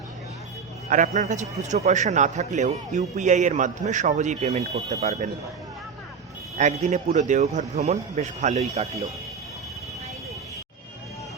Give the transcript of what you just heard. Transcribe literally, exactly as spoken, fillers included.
আর আপনার কাছে খুচরো পয়সা না থাকলেও ইউপিআই এর মাধ্যমে সহজেই পেমেন্ট করতে পারবেন। একদিনে পুরো দেওঘর ভ্রমণ বেশ ভালোই কাটলো।